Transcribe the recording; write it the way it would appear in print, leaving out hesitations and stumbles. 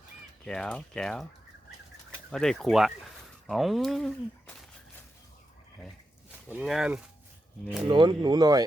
แก้วแก้ว ว่าได้ขวเอ้า ผลงาน นี่ โน้นหนูหน่อย